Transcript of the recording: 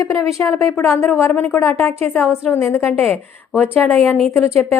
చెప్పిన విషయాలపై ఇప్పుడు అందరూ వర్మని కూడా అటాక్ చేసే అవసరం ఉంది. ఎందుకంటే వచ్చాడయ్యా నీతులు చెప్పే.